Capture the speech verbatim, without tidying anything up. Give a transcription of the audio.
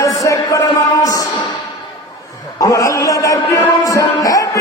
Check করে মানুষ। আমার আল্লাহ ডাক দিয়ে বলছেন।